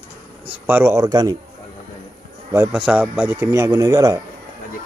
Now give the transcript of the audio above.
Separuh organik. Separuh organik. Baik pasal baja kimia guna juga tak? Baja.